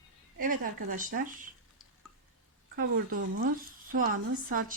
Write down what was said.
Evet arkadaşlar, kavurduğumuz soğanı salça.